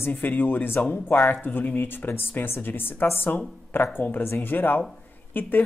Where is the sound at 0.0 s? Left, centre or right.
Left.